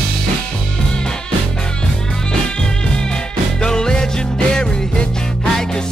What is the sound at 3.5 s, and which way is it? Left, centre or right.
Music, centre.